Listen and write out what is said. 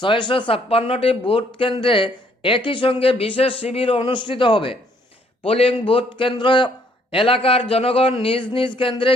656টি booth কেন্দ্রে একই সঙ্গে বিশেষ শিবির অনুষ্ঠিত হবে। পোলিং বুথ কেন্দ্র এলাকার জনগণ নিজ নিজ কেন্দ্রে।